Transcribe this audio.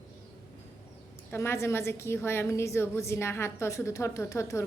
তা মাঝে মাঝে কি হয় আমি নিজেও বুঝি না, হাত পা শুধু থরথর থরথর।